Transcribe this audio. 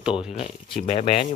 Tổ thì lại chỉ bé bé như.